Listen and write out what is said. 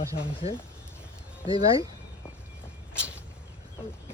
এই ভাই।